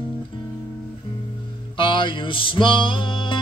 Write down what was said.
Are you smart?